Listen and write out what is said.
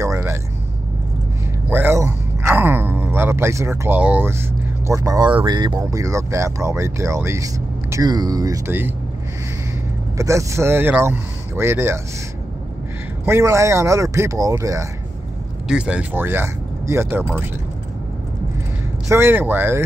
Doing today? Well, a lot of places are closed. Of course, my RV won't be looked at probably till at least Tuesday. But that's, you know, the way it is. When you rely on other people to do things for you, you're at their mercy. So anyway,